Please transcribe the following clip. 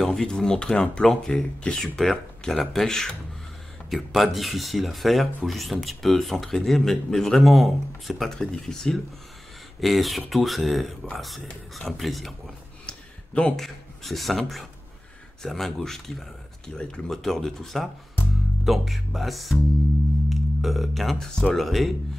J'ai envie de vous montrer un plan qui est super, qui a la pêche, qui n'est pas difficile à faire, il faut juste un petit peu s'entraîner, mais vraiment, c'est pas très difficile. Et surtout, c'est un plaisir, quoi. Donc, c'est simple, c'est la main gauche qui va être le moteur de tout ça. Donc, basse, quinte, sol, ré.